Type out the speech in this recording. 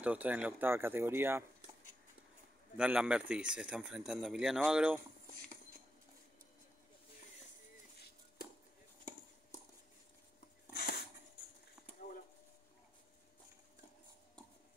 Todo está en la octava categoría. Dan Lamberti se está enfrentando a Emiliano Agro.